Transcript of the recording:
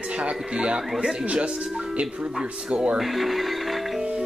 Attack with the apples, they just improve your score.